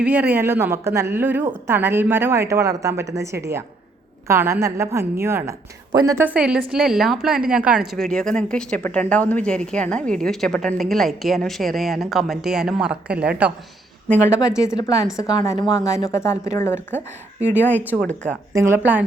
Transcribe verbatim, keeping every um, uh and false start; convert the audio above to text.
Kiwi അറിയാലോ, നമുക്ക് നല്ലൊരു തണൽ മരമായിട്ട് വളർത്താൻ പറ്റുന്ന ചെടിയാണ്. കാണാൻ നല്ല ഭംഗിയുമാണ്. അപ്പോൾ ഇന്നത്തെ സെയിൽ ലിസ്റ്റിലെ എല്ലാ പ്ലാന്റും ഞാൻ കാണിച്ചു. വീഡിയോ ഒക്കെ നിങ്ങൾക്ക് ഇഷ്ടപ്പെട്ടിട്ടുണ്ടാവുമെന്ന് വിചാരിക്കുകയാണ്. വീഡിയോ ഇഷ്ടപ്പെട്ടിട്ടുണ്ടെങ്കിൽ ലൈക്ക് ചെയ്യാനും ഷെയർ ചെയ്യാനും കമൻറ്റ് ചെയ്യാനും മറക്കല്ല കേട്ടോ. നിങ്ങളുടെ പരിചയത്തിൽ പ്ലാന്റ്സ് കാണാനും വാങ്ങാനും ഒക്കെ താല്പര്യമുള്ളവർക്ക് വീഡിയോ അയച്ചു കൊടുക്കുക. നിങ്ങൾ പ്ലാന്റ്സ്.